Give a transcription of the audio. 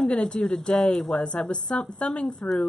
I'm going to do today was I was thumbing through